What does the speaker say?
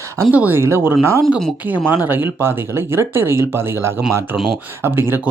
அந்த வகையில் ஒரு 4 முக்கியமான ரயில் பாதைகளை இரட்டை ரயில் பாதைகளாக மாற்றணும் அப்படிங்கிற.